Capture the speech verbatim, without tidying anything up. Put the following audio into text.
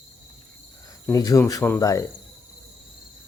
নিঝুম সন্ধ্যায়।